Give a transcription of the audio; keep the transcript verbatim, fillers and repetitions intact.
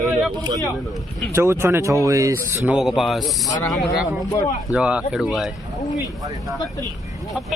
ચૌદસો ને છવ્વીસ નવો કપાસ. જો આ ખેડૂભાઈ.